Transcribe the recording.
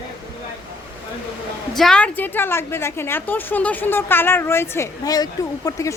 যার যেটা লাগবে দেখেন, এত সুন্দর সুন্দর কালার রয়েছে। ভাই, একটু উপর থেকে।